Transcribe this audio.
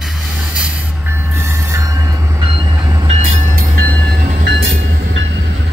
(no speech)